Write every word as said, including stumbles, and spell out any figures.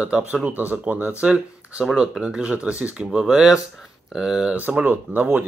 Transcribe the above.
Это абсолютно законная цель. Самолет принадлежит российским вэ вэ эс. Самолет наводит.